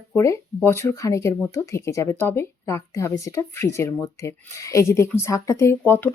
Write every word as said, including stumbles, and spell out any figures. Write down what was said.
করে বছর খানেকের মতো থেকে যাবে, তবে রাখতে হবে সেটা ফ্রিজের মধ্যে। এই যে দেখুন শাকটাতে কত।